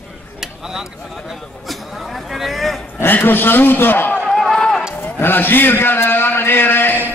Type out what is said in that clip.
Ecco il saluto della Girga delle Lame Nere.